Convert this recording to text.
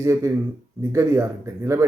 బీజేపీని నిగ్గదీయాలంటే,